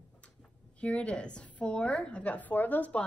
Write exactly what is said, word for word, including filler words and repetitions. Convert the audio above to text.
Here it is, four. I've got four of those bonds.